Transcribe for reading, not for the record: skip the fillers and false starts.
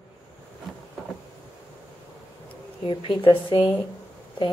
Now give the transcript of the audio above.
You repeat the same thing.